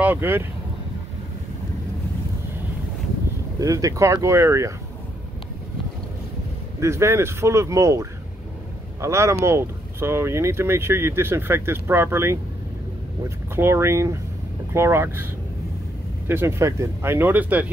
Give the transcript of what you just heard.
All good. This is the cargo area. This van is full of mold, a lot of mold. So you need to make sure you disinfect this properly with chlorine or Clorox. Disinfected. I noticed that